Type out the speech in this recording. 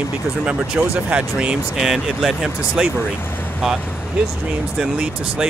Because remember, Joseph had dreams and it led him to slavery. His dreams then lead to slavery.